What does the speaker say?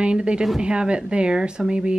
They didn't have it there, so maybe